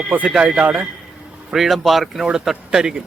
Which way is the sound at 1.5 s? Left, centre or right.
Centre.